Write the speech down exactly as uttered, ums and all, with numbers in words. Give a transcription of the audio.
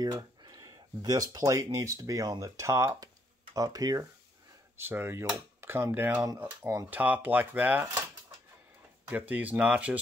Here. This plate needs to be on the top up here. So you'll come down on top like that. Get these notches.